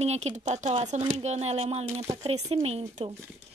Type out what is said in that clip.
Linha aqui do Patauá, se eu não me engano, ela é uma linha para crescimento.